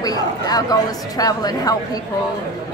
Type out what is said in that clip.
Our goal is to travel and help people.